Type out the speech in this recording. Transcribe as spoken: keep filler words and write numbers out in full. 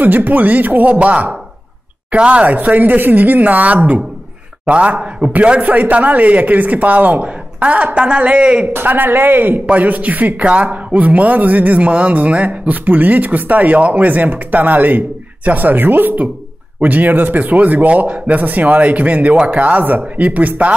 De político roubar. Cara, isso aí me deixa indignado, tá? O pior é que isso aí tá na lei. Aqueles que falam, ah, tá na lei, tá na lei, pra justificar os mandos e desmandos, né, dos políticos, tá aí, ó, um exemplo que tá na lei. Você acha justo o dinheiro das pessoas, igual dessa senhora aí que vendeu a casa e ir pro Estado?